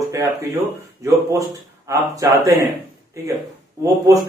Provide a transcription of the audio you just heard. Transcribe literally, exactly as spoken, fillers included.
है आपकी, जो जो पोस्ट आप चाहते हैं, ठीक है, वो पोस्ट।